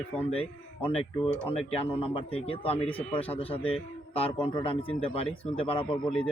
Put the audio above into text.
Phone দেয় অন্য একটি আননোন নাম্বার থেকে। তো আমি রিসিভ করার সাথে সাথে তার কণ্ঠটা আমি চিনতে পারি। শুনতে পারার পর বলি যে।